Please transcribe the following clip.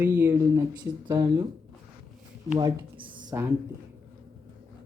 27 నక్షత్రాలు వాటికి శాంతి.